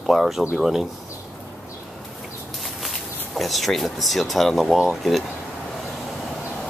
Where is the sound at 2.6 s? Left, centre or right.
Centre.